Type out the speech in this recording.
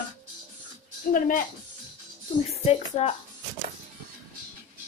I'm gonna admit, let me fix that.